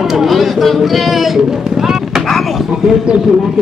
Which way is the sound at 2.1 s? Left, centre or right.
Centre.